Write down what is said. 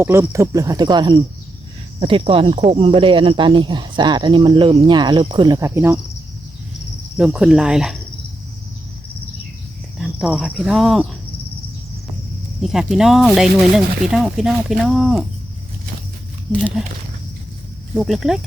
กเริ่มทึบเลยค่ะแต่ก่อนหัน อาทิตย์ก่อนหันโคกมันไม่ได้อันนั้นปานนี้ค่ะสะอาดอันนี้มันเริ่มหญ้าเริ่มขึ้นแล้วค่ะพี่น้อง เริ่มขึ้นลายแล้ว ตามต่อค่ะพี่น้อง นี่ค่ะพี่น้องได้หน่วยหนึ่งค่ะพี่น้องพี่น้องพี่น้อง นี่นะคะ ลูกเล็กๆ